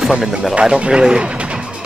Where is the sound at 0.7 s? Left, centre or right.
Right.